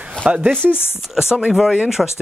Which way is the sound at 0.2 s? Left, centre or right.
Right.